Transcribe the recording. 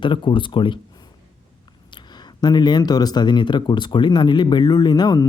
ಥರ ಕೂಡಿಸ್ಕೊಳ್ಳಿ. ನಾನಿಲ್ಲಿ ಏನು ತೋರಿಸ್ತಾ ಇದ್ದೀನಿ, ಈ ಥರ ಕೂಡಿಸ್ಕೊಳ್ಳಿ. ನಾನಿಲ್ಲಿ ಬೆಳ್ಳುಳ್ಳಿನ ಒಂದು